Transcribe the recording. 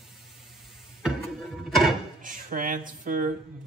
Transfer